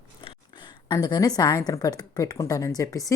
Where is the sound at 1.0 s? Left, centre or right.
Left.